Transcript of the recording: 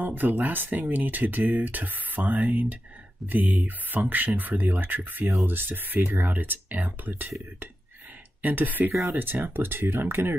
The last thing we need to do to find the function for the electric field is to figure out its amplitude. And to figure out its amplitude, I'm going to